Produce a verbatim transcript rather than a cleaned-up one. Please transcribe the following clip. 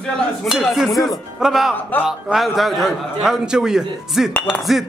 يلا سير سير سير. ربعة. عاود عاود عاود عاود انت وياه. زيد زيد.